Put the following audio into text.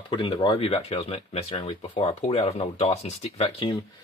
Put in the Ryobi battery I was messing around with before. I pulled out of an old Dyson stick vacuum.